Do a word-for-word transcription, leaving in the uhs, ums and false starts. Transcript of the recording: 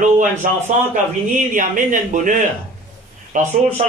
Un enfant qui venu, il amène un bonheur. Rasoul.